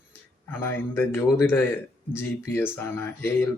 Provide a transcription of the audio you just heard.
ஆனால் இந்த ஜோதிட ஜிபிஎஸ் ஆன ஏஎல்.